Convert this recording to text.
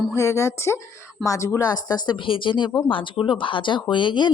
হয়ে গেছে, মাছগুলো আস্তে আস্তে ভেজে নেব। মাছগুলো ভাজা হয়ে গেলে।